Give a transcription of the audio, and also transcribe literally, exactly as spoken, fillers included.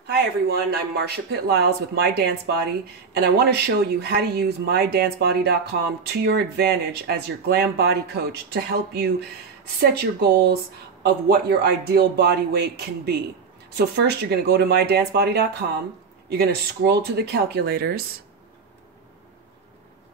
Hi everyone, I'm Marsha Pitt-Lyles with My Dance Body, and I want to show you how to use my dance body dot com to your advantage as your glam body coach to help you set your goals of what your ideal body weight can be. So first you're gonna go to my dance body dot com, you're gonna scroll to the calculators.